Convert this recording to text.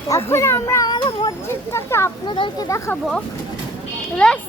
এখন আমরা আমাদের মসজিদটাকে আপনাদেরকে দেখাবো। Let's.